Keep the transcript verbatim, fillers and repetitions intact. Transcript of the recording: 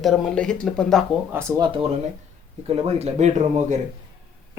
तर म्हणलं इथलं पण दाखव, असं वातावरण आहे. इकडलं बघितलं बेडरूम वगैरे.